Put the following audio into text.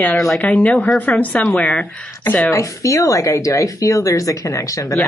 At her like, I know her from somewhere. So I feel like I do. I feel there's a connection, but